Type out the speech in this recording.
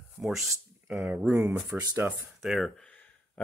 More room for stuff there.